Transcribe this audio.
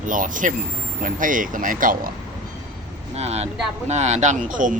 หล่อเข้มเหมือนพระเอกสมัยเก่าอ่ะ หน้าดั้งคม